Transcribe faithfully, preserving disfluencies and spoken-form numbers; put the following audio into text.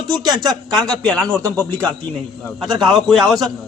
તું કેન્સલ, કારણ કે પહેલા નોરતમ પબ્લિક આવતી નહીં. અત્યારે ગાવા કોઈ આવે છે?